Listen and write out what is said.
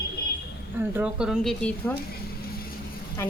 Draw करून घेते इथून. आणि.